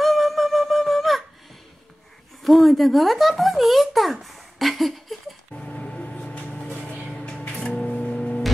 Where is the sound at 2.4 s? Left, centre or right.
Centre.